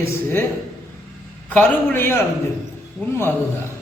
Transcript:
கருவிலேயே அழிஞ்சிருது. உண்மை அதுதான்.